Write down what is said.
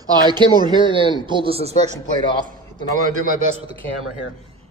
I came over here and pulled this inspection plate off, and I'm going to do my best with the camera here.